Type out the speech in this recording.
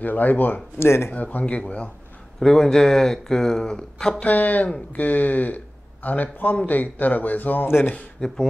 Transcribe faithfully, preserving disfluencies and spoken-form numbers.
이제 라이벌 네네. 관계고요. 그리고 이제 그 top 텐 그 안에 포함되어 있다라고 해서 네네. 이제.